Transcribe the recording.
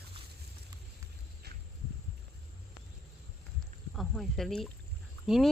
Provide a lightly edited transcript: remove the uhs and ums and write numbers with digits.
เอาหอยสลินี่